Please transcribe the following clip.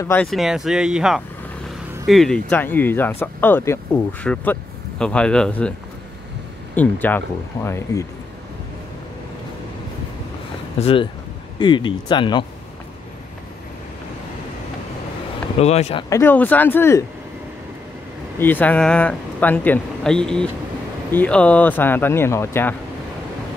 114年10月1号，玉里站12点50分，所拍摄的是印加古欢迎玉里，这是玉里站哦。如果想，653次，133单点啊，11223啊，单点哦加。